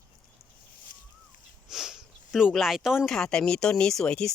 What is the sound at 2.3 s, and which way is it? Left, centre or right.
Speech, centre.